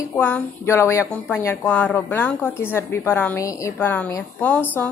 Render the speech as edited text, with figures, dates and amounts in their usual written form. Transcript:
Yo la voy a acompañar con arroz blanco. Aquí serví para mí y para mi esposo.